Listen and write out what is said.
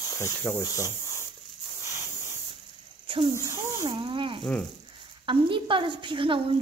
잘 칠하고 있어. 전 처음에 응. 앞니빨에서 피가 나오는.